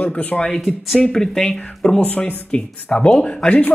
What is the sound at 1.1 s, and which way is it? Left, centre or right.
Speech, centre.